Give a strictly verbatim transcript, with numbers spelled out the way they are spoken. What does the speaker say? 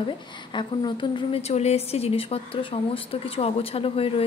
এখন নতুন রুমে চলে এসেছি, জিনিসপত্র সমস্ত কিছু অগোছালো হয়ে রয়েছে।